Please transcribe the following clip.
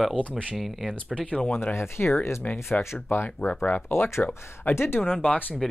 Ultimachine, and this particular one that I have here is manufactured by RepRap Electro. I did do an unboxing video.